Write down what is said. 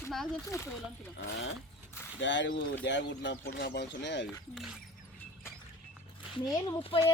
నాకు తెలిసి 30,000 అనుకున్నా. డాడీ పుట్టినప్పుడు ఉన్నాయి అవి. నేను 30.